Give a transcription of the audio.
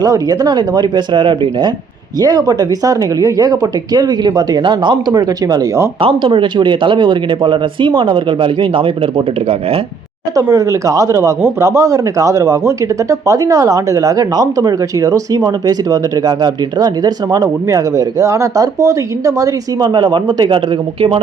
அவர் எதனால இந்த மாதிரி பேசுறாரு அப்படின்னு ஏகப்பட்ட விசாரணைகளையும் ஏகப்பட்ட கேள்விகளையும் பார்த்தீங்கன்னா நாம் தமிழர் கட்சி மேலேயும் நாம் தமிழ் கட்சியுடைய தலைமை ஒருங்கிணைப்பாளர் சீமான் அவர்கள் மேலேயும் இந்த அமைப்பினர் போட்டுட்டு இருக்காங்க. தமிழர்களுக்கு ஆதரவாகவும் பிரபாகரனுக்கு ஆதரவாகவும் கிட்டத்தட்ட 14 ஆண்டுகளாக நாம் தமிழ் கட்சியினரும் சீமானும் பேசிட்டு வந்துட்டு இருக்காங்க அப்படின்றத நிதர்சனமான உண்மையாகவே இருக்கு. ஆனால் தற்போது இந்த மாதிரி சீமான் மேல வன்மத்தை காட்டுறதுக்கு முக்கியமான